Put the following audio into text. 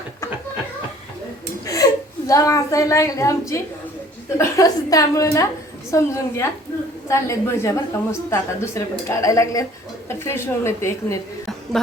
जाऊ हसायला लागले आमची, त्यामुळे ना समजून घ्या. चाललेत भज्या बरं का मस्त. आता दुसरे पण काढायला लागले, तर फ्रेश होऊन येते एक मिनिट.